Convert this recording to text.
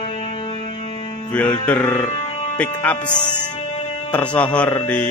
Builder pickups tersohor di